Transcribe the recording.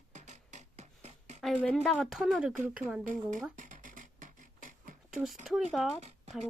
아니, 웬다가 터널을 그렇게 만든 건가? 좀 스토리가.